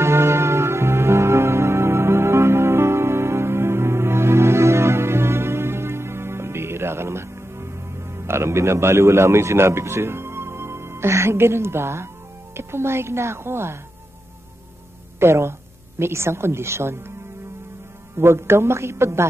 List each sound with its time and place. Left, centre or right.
0.0 s music: right
12.5 s a woman's voice: right
15.1 s a woman's voice: right
18.1 s a woman's voice: right